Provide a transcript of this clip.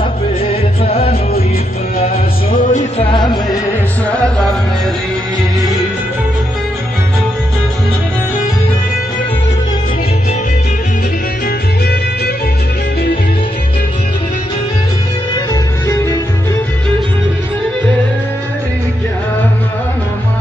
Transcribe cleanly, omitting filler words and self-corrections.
Πεθάνω ή θα ζω ή θα 'μαι σ' άλλα μέρη.